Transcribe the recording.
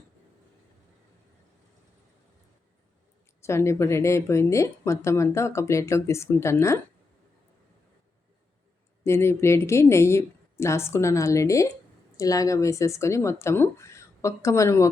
చూడండి, ఇప్పుడు రెడీ అయిపోయింది. మొత్తం అంతా ఒక ప్లేట్లోకి తీసుకుంటున్నా. నేను ఈ ప్లేట్కి నెయ్యి రాసుకున్నాను ఆల్రెడీ. ఇలాగ వేసేసుకొని మొత్తము మనం.